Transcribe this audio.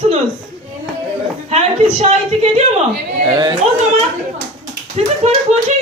Musunuz? Herkes şahitlik ediyor mu? Evet. O zaman sizi karı koca